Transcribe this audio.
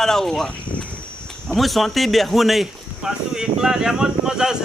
અમે શાંતિ બેહવું નહીં, પાછું એકલા રેમ જ મજા છે.